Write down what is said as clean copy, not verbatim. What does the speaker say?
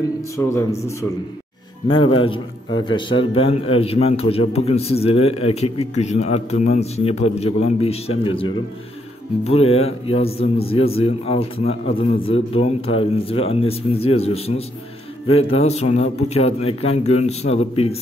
Sorularınızı sorun. Merhaba arkadaşlar, ben Ercüment Hoca. Bugün sizlere erkeklik gücünü arttırmanız için yapılabilecek olan bir işlem yazıyorum. Buraya yazdığımız yazının altına adınızı, doğum tarihinizi ve anne isminizi yazıyorsunuz. Ve daha sonra bu kağıdın ekran görüntüsünü alıp bilgisayar